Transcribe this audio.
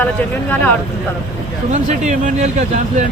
చాలా జెన్యున్ గానే ఆడుతుంది తను. సుమన్ శెట్టి, ఎమాన్యుయల్ కా ఛాన్స్.